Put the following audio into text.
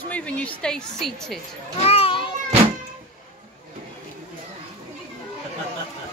Moving, you stay seated.